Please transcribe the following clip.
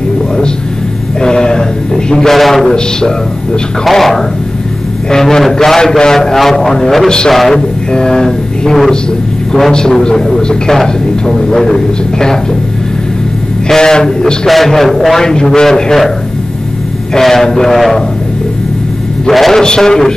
He was, and he got out of this car, and then a guy got out on the other side, and he was, Glenn said he was a captain. He told me later he was a captain. And this guy had orange red hair, and all the soldiers